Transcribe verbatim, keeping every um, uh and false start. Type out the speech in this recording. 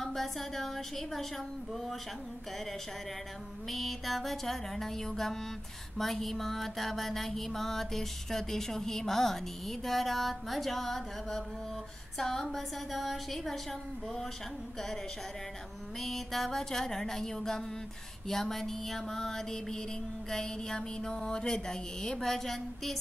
साम्ब सदाशिव शम्भो शङ्कर शरणं मे तव चरणयुगं। महिमा तव न हिमातिश्रुतिषु हिमानीधरात्मजाधव भो। साम्ब सदाशिव शम्भो शङ्कर शरणं मे तव चरणयुगं। यमनियमादिभिरिङ्गैर्यमिनो हृदये भजन्ति।